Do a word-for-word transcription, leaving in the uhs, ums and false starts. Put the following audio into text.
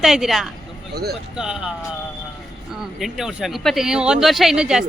ಇದ್ದೀರಾ? ಎಂಟನೇ ವರ್ಷ. ಇಪ್ಪತ್ತು, ಒಂದು ವರ್ಷ ಇನ್ನೂ ಜಾಸ್ತಿ.